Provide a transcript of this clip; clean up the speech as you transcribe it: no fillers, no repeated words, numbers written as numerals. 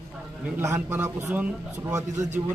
मी लहानपणापासून सुरुवातीचं जीवन.